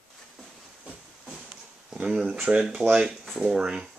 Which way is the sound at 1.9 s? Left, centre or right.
Centre.